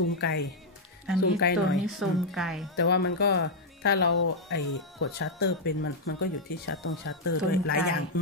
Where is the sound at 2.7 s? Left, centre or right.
Left.